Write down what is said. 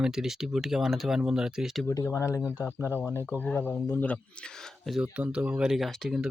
30টি বটিকা বানাতে পারেন বন্ধুরা। 30টি বটিকা বানালে কিন্তু আপনারা অনেক উপকার পাবেন বন্ধুরা। এই যে অত্যন্ত উপকারী গাছটি কিন্তু।